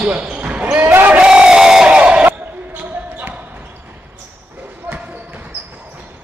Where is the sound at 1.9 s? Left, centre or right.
Centre.